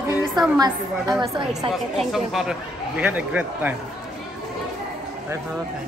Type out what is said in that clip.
Thank you so much. I was so excited. Thank you. Awesome, Father. We had a great time. Bye, Father.